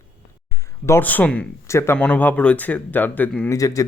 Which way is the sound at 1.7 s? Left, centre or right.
Left.